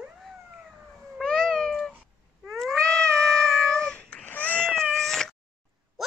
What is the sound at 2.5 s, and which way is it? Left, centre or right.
Cat, centre.